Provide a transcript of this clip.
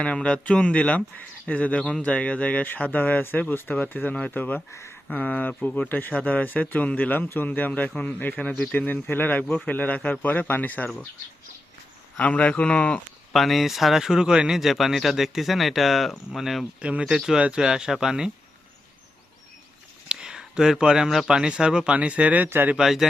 আমরা চুন দিলাম। এই যে দেখুন জায়গা জায়গায় সাদা হয়ে আছে, বুঝতে পারতেছেন হয়তো বা পুকুরটা সাদা হয়েছে। চুন দিলাম, চুন দিয়ে আমরা এখন এখানে 2-3 দিন ফেলে রাখবো। ফেলে রাখার পরে পানি ছাড়বো। আমরা এখনো পানি ছাড়া শুরু করিনি। যে পানিটা দেখতেছেন এটা মানে এমনিতে চুয়া চুয়া আসা পানি। তো এরপরে আমরা পানি ছাড়বো। পানি ছেড়ে চারিপাশ দিয়ে।